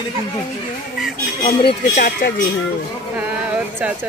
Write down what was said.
अमृत के चाचा जी हैं वो। हाँ, और चाचा।